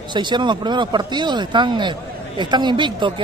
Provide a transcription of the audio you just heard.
Se hicieron los primeros partidos, están invictos.